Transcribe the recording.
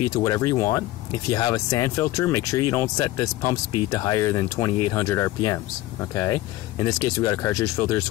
To whatever you want. If you have a sand filter, make sure you don't set this pump speed to higher than 2800 RPMs, okay? In this case, we've got a cartridge filter, so